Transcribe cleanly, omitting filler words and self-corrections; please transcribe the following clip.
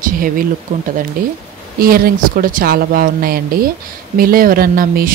Heavy look ఉంటుందండి. Ear rings కూడా చాలా బాగున్నాయండి. మీలో ఎవరన్నా మీ